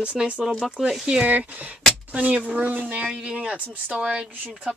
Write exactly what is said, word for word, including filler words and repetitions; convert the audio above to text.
This nice little booklet here. Plenty of room in there. You've even got some storage and cup.